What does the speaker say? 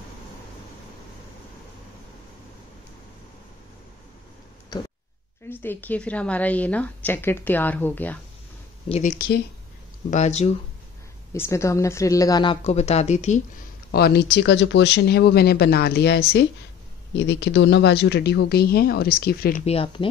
तो फ्रेंड्स देखिए फिर हमारा ये ना जैकेट तैयार हो गया। ये देखिए बाजू, इसमें तो हमने फ्रिल लगाना आपको बता दी थी, और नीचे का जो पोर्शन है वो मैंने बना लिया ऐसे। ये देखिए दोनों बाजू रेडी हो गई हैं और इसकी फ्रिल भी आपने।